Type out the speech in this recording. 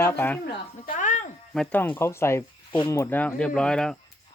แล้วป๋า ไม่ต้อง ไม่ต้องเขาใส่ปรุงหมดแล้ว เรียบร้อยแล้ว